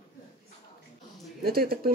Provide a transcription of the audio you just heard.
Ну, это, я так понимаю,